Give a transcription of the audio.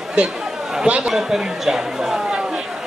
Beh, quando per il giallo.